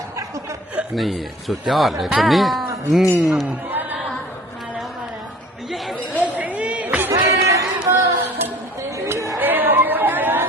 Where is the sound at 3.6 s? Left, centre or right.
Right.